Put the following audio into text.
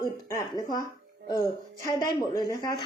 อึดอัดนะคะ ใช้ได้หมดเลยนะคะ